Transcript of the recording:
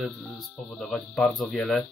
spowodować bardzo wiele.